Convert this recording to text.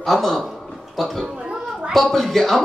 Ama pathao. Papalih ama